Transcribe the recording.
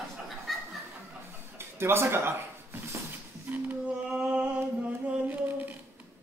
Te vas a cagar. No, no, no, no.